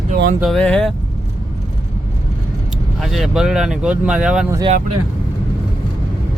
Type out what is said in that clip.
જો on the way હે. આજે બરડાની ગોદમાં જવાનું છે આપણે.